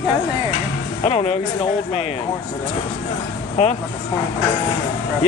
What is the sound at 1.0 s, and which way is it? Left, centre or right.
Speech, left.